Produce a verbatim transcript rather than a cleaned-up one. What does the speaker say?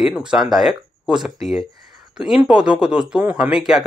नुकसानदायक हो सकती है। तो इन पौधों को दोस्तों हमें क्या